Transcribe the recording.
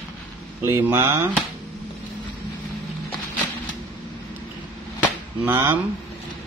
5, 6.